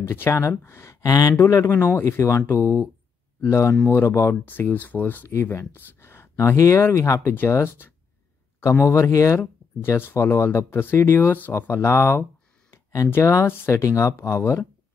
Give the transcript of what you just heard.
The channel, and do let me know if you want to learn more about Salesforce events. Now here we have to just come over here, just follow all the procedures of allow and just setting up our